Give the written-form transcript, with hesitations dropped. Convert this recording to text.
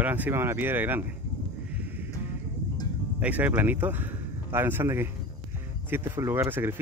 Encima de una piedra grande. Ahí se ve planito. Estaba pensando que si este fue el lugar de sacrificio.